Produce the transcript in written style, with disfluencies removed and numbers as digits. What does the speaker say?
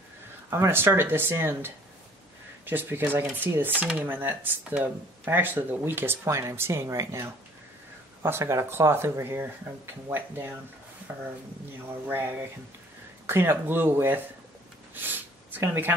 I'm going to start at this end just because I can see the seam, and that's actually the weakest point I'm seeing right now. I've also got a cloth over here I can wet down, or a rag I can clean up glue with. It's going to be kind